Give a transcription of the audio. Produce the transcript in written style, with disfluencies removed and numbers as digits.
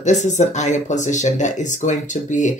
This is an higher position that is going to be